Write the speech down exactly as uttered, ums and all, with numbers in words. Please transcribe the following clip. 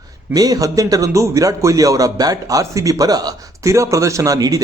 ಮೇ ಹದಿನೆಂಟರಂದು ವಿರಾಟ್ ಕೊಹ್ಲಿ ಅವರ bat RCB ಪರ ಸ್ಥಿರ ಪ್ರದರ್ಶನ ನೀಡಿದೆ.